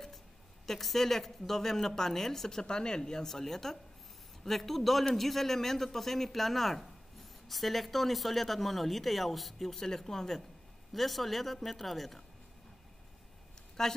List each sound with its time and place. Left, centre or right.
0.7 s a woman's voice: centre
2.6 s a woman's voice: left
10.9 s speech: centre
13.8 s a woman's voice: centre